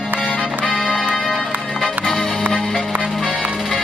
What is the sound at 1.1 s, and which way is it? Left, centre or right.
Music, centre.